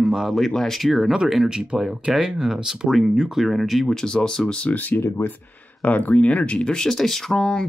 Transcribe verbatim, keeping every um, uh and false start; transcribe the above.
Uh, late last year, another energy play, okay, uh, supporting nuclear energy, which is also associated with uh, green energy. There's just a strong